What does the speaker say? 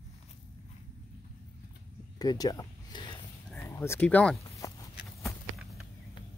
Good job. All right, let's keep going.